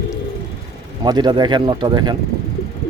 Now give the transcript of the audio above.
মাদিটা দেখেন, নটটা দেখেন।